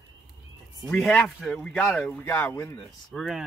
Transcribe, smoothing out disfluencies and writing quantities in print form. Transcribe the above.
We have to. We gotta win this. We're gonna.